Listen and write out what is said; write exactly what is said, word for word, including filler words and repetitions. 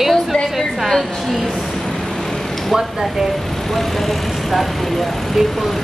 Double decker grilled cheese. What the heck? What the heck is that, kuya? Maple.